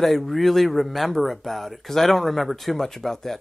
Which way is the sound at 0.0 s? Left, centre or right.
Centre.